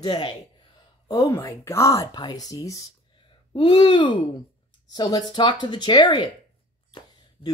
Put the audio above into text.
Day. Oh my God, Pisces. Ooh. So let's talk to the Chariot.